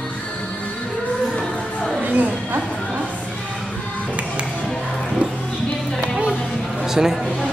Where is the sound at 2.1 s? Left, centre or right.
Right.